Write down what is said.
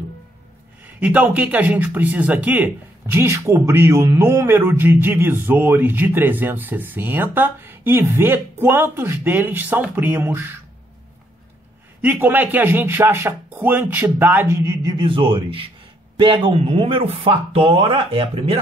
Então, o que que a gente precisa aqui? Descobrir o número de divisores de 360 e ver quantos deles são primos. E como é que a gente acha quantidade de divisores? Pega um número, fatora, é a primeira